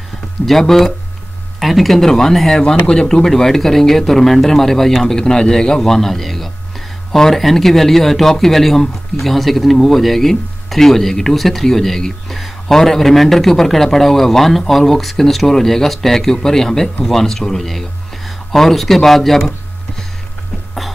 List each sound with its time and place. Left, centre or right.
0.5 s speech: centre
3.3 s speech: centre